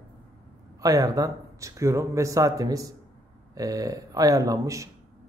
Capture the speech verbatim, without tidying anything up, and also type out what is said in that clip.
Ayardan çıkıyorum ve saatimiz e, ayarlanmış.